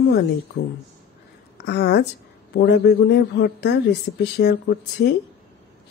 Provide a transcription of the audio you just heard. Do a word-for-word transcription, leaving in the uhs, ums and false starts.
আলাইকুম। আজ পোড়া বেগুনের ভর্তার রেসিপি শেয়ার করছি।